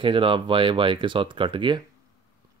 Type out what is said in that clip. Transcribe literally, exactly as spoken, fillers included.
जनाब, Y Y के साथ कट गया।